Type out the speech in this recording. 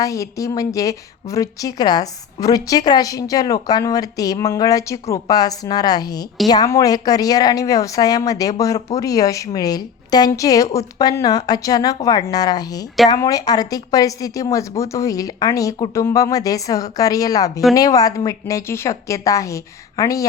आहे ती म्हणजे वृश्चिक रास. वृश्चिक राशींच्या लोकांवरती मंगळाची कृपा असणार आहे. यामुळे करिअर आणि व्यवसायामध्ये भरपूर यश मिळेल. त्यांचे उत्पन्न अचानक वाढणार आहे. त्यामुळे आर्थिक परिस्थिती मजबूत होईल आणि कुटुंबामध्ये सहकार्य लाभेल. जुने वाद मिटण्याची शक्यता आहे आणि.